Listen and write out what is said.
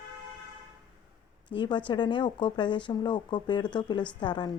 ఈ పచ్చడినే ఒక్కో ప్రదేశంలో ఒక్కో పేరుతో పిలుస్తారండి.